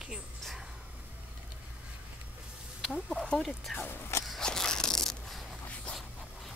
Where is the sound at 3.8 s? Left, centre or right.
Left.